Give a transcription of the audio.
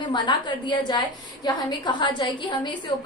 मना कर दिया जाए या हमें कहा जाए कि हमें इसे।